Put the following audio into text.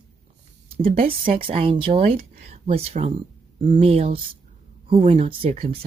The best sex I enjoyed was from males who were not circumcised.